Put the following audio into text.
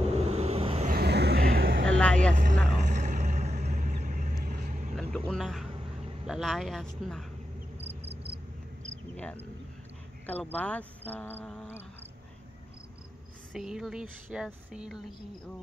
Lalayas na, oh. Nandoon na. Lalayas na. Yan. Kalabasa. Sili siya, sili. Oh.